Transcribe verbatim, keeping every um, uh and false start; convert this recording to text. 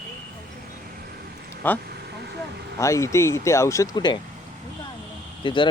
हां हां, इथे इथे औषध कुठे आहे ते जरा.